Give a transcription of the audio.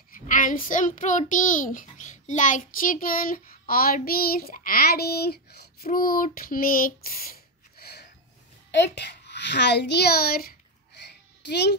And some protein like chicken or beans. Adding fruit makes it healthier. Drink.